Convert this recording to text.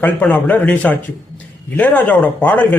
கல்பனாவில் release ஆச்சு. இளையராஜாவோட பாடல்கள்.